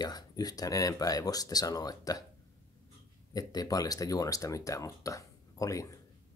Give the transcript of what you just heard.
Ja yhtään enempää ei voi sitten sanoa, ettei paljasta juonesta mitään, mutta oli.